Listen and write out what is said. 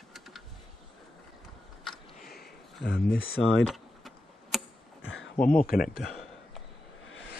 And this side, one more connector.